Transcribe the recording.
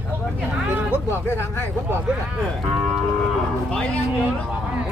เป็นคนบอกได้ทางให้คนบอกด้วยน่ะ ถอยอย่างเดียวเนาะ